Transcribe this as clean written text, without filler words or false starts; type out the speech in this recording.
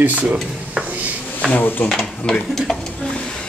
И все. На вот он, Андрей.